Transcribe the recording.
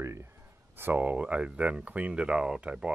So I then cleaned it out. I bought